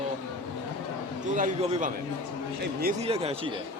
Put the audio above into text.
စူးစမ်းပြီးပြောပြပါမယ်။အဲ့မြင်းစီးတဲ့ခန်းရှိတယ်။